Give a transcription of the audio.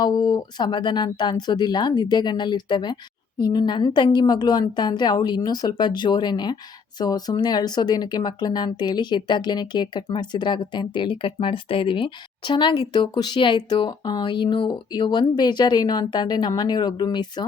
ಅವು ಸಮಾಧಾನ ಅಂತ ಅನಿಸೋದಿಲ್ಲ, ನಿದ್ದೆಗಣ್ಣಲ್ಲಿರ್ತವೆ. ಇನ್ನು ನನ್ನ ತಂಗಿ ಮಗಳು ಅಂತ ಅಂದರೆ ಅವಳು ಇನ್ನೂ ಸ್ವಲ್ಪ ಜೋರೇನೆ. ಸೊ ಸುಮ್ಮನೆ ಅಳಿಸೋದೇನಕ್ಕೆ ಮಕ್ಕಳನ್ನ ಅಂತೇಳಿ ಎದ್ದಾಗ್ಲೇ ಕೇಕ್ ಕಟ್ ಮಾಡಿಸಿದ್ರಾಗುತ್ತೆ ಅಂತೇಳಿ ಕಟ್ ಮಾಡಿಸ್ತಾ ಇದ್ದೀವಿ. ಚೆನ್ನಾಗಿತ್ತು, ಖುಷಿ ಆಯಿತು. ಇನ್ನು ಒಂದು ಬೇಜಾರೇನು ಅಂತ ಅಂದರೆ ನಮ್ಮನೆಯವರೊಬ್ಬರು ಮಿಸ್ಸು.